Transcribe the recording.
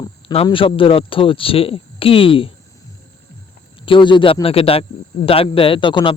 নাম শব্দের অর্থ হচ্ছে কি। কেউ যদি আপনাকে ডাক দেয় তখন।